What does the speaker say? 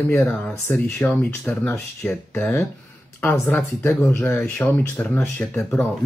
Premiera serii Xiaomi 14T, a z racji tego, że Xiaomi 14T Pro